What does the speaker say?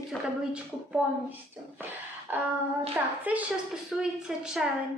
Цю табличку повністю. Так, це що стосується челенджу.